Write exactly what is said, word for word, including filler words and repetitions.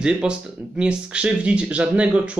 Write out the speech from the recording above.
Nie skrzywdzić żadnego człowieka.